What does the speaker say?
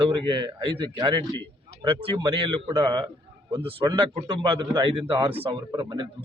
ಬಡವರಿಗೆ 5 ಗ್ಯಾರಂಟಿ, ಪ್ರತಿ ಮನೆಯಲ್ಲೂ ಕೂಡ ಒಂದು ಸಣ್ಣ ಕುಟುಂಬ ಆದ್ರಿಂದ 5,000 ರಿಂದ 6,000 ರೂಪಾಯಿ ಮನೆ.